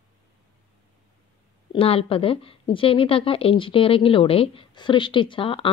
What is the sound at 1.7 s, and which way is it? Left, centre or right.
A woman's voice, left.